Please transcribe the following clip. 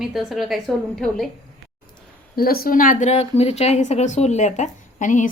मी तर सगळं काही सोलून ठेवलंय. लसूण, अद्रक, मिरच्या हे सगळं सोलले आता आणि हे.